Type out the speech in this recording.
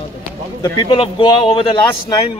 The people of Goa over the last 9